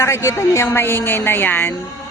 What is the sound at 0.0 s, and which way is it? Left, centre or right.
A woman's voice, left.